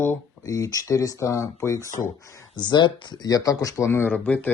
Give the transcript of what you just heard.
і 400 по X. Z я також планую робити.